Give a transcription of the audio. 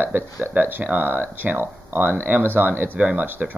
that channel. On Amazon, it's very much they're trying.